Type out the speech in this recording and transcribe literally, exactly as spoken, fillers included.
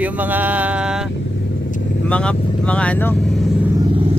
Yung mga mga mga ano.